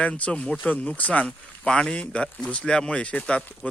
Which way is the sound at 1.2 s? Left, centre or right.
Centre.